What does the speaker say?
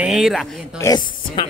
Mira, esa.